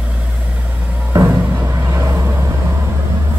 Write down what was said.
(no speech)